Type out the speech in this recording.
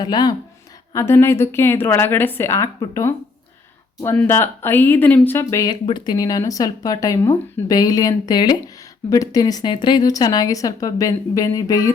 ಅಲ್ಲ, ಅದನ್ನು ಇದಕ್ಕೆ ಇದ್ರೊಳಗಡೆ ಹಾಕ್ಬಿಟ್ಟು ಒಂದು 5 ನಿಮಿಷ ಬೇಯಕ್ಕೆ ಬಿಡ್ತೀನಿ ನಾನು. ಸ್ವಲ್ಪ ಟೈಮು ಬೇಯಲಿ ಅಂತೇಳಿ ಬಿಡ್ತೀನಿ ಸ್ನೇಹಿತರೆ. ಇದು ಚೆನ್ನಾಗಿ ಸ್ವಲ್ಪ ಬೇಯುತ್ತೆ.